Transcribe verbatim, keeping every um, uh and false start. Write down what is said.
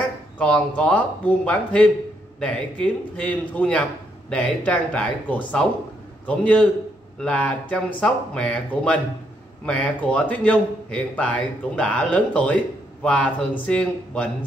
Còn có buôn bán thêm để kiếm thêm thu nhập để trang trải cuộc sống, cũng như là chăm sóc mẹ của mình. Mẹ của Tuyết Nhung hiện tại cũng đã lớn tuổi và thường xuyên bệnh.